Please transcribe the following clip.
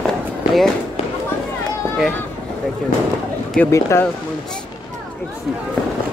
Okay. Okay. Thank you. Cubital Munch.